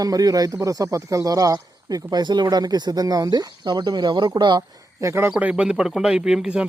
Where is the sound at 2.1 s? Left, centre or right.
Right.